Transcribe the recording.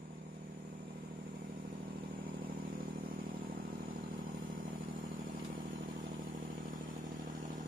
(no speech)